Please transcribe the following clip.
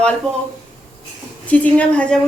অল্প চিচিঙ্গা ভাজা।